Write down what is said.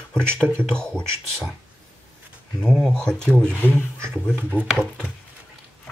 Прочитать это хочется. Но хотелось бы, чтобы это было как-то.